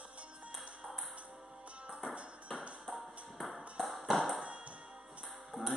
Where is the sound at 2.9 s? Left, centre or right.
Centre.